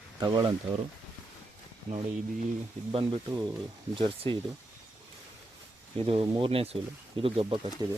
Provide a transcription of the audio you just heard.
ತಗೊಳ್ಳೋಂಥವ್ರು. ನೋಡಿ, ಇದು ಬಂದುಬಿಟ್ಟು ಜರ್ಸಿ. ಇದು ಮೂರನೇ ಸೂಲು. ಇದು ಗಬ್ಬಕ್ಕೆ ಹಾಕಿದೆ.